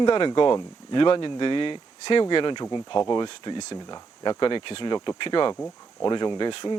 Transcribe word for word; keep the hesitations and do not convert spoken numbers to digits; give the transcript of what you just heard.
다는 건 일반인들이 세우기에는 조금 버거울 수도 있습니다. 약간의 기술력도 필요하고 어느 정도의 숙